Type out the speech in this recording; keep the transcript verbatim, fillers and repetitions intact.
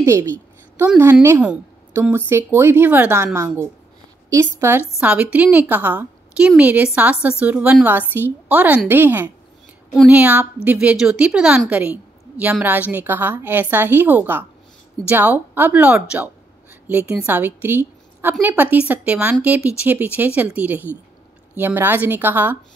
देवी, तुम धन्य हो, तुम मुझसे कोई भी वरदान मांगो। इस पर सावित्री ने कहा कि मेरे सास ससुर वनवासी और अंधे हैं, उन्हें आप दिव्य ज्योति प्रदान करें। यमराज ने कहा, ऐसा ही होगा, जाओ अब लौट जाओ। लेकिन सावित्री अपने पति सत्यवान के पीछे पीछे चलती रही। यमराज ने कहा।